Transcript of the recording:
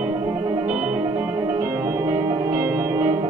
(no speech)